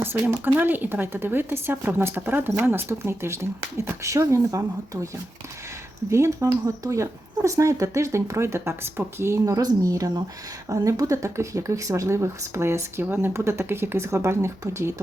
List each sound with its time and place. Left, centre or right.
0.0 s speech: right
6.1 s speech: right
9.6 s speech: right